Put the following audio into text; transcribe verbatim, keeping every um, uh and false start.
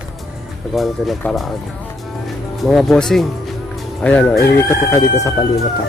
Gagawa natin ng paraan. Mga bossing, ayan o, iikot ko kayo dito sa palibot ha.